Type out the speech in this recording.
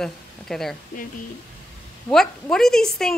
Okay, there. Maybe. What do these things?